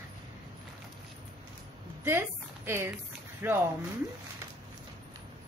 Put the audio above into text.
This is from